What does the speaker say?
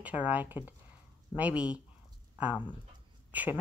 I could maybe trim